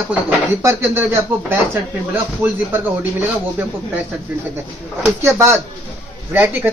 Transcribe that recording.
आपको देखो जिपर के अंदर भी आपको back side print मिलेगा, फुल जिपर का होडी मिलेगा, वो भी आपको back side print के अंदर। इसके बाद वैरायटी।